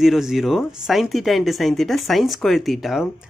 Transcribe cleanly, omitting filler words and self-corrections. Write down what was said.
0 0, sin theta into sin theta sin square theta.